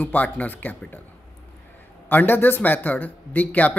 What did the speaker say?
Partner's capital. Under this method, the capital